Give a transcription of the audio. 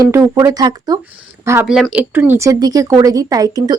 কিন্তু উপরে থাকতো, ভাবলাম একটু নিচের দিকে করে দিই, তাই কিন্তু।